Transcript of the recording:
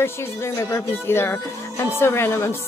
Shoes doing my burpees either. I'm so random. I'm